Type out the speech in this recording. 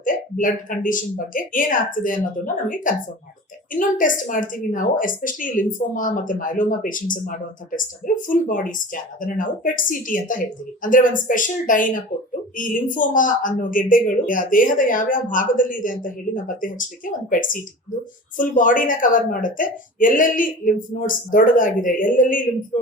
Blood condition ಬಗ್ಗೆ ಏನಾಗ್ತಿದೆ ಅನ್ನೋದನ್ನ ನಮಗೆ ಕನ್ಫರ್ಮ್ ಮಾಡುತ್ತೆ. ಇನ್ನೊಂದು ಟೆಸ್ಟ್ ಮಾಡ್ತೀವಿ ನಾವು, ಎಸ್ಪೆಷಲಿ ಲಿಂಫೋಮಾ ಮತ್ತೆ ಮೈಲೋಮಾ ಪೇಷಂಟ್ಸ್ ಮಾಡುವಂತ ಟೆಸ್ಟ್ ಅಂದ್ರೆ full body scan. ಅದನ್ನ ನಾವು PET CT ಅಂತ ಹೇಳ್ತೀವಿ. ಅಂದ್ರೆ ಒಂದು ಸ್ಪೆಷಲ್ ಡೈನ ಕೊಟ್ಟು ಈ ಲಿಂಫೋಮಾ ಅನ್ನೋ ಗೆಡ್ಡೆಗಳು ದೇಹದ ಯಾವ್ಯಾವ ಭಾಗದಲ್ಲಿ ಇದೆ ಅಂತ ಹೇಳಿ ನಾವು ಪತ್ತೆ ಹಚ್ಚಲಿಕ್ಕೆ ಒಂದು PET CT. ಇದು ಫುಲ್ ಬಾಡಿನ ಕವರ್ ಮಾಡುತ್ತೆ. ಎಲ್ಲೆಲ್ಲಿ ಲಿಂಫ್ ನೋಡ್ಸ್ ದೊಡ್ಡದಾಗಿದೆ, ಎಲ್ಲೆಲ್ಲಿ ಲಿಂಫ್.